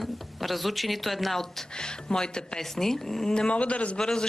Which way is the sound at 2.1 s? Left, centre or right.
Centre.